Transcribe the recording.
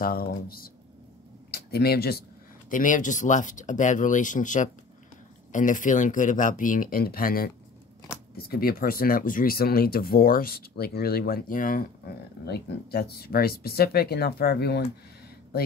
They may have just left a bad relationship and they're feeling good about being independent. This could be a person that was recently divorced, like really went, you know, like that's very specific enough for everyone. Like,